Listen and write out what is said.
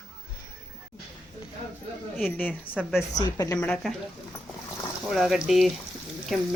ಇಲ್ಲಿ ಸಬ್ಬಸ್ಸಿ ಪಲ್ಯ ಮಾಡಕ್ಕೆ ಉಳ್ಳಾಗಡ್ಡಿ, ಕೆಂಪು.